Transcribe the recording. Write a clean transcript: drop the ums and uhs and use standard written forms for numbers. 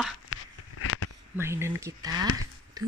Mainan kita.